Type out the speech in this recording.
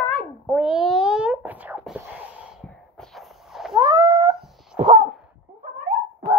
윙.